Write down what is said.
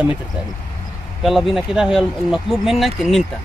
متر تقريبا. يلا بينا كده. هي المطلوب منك ان انت.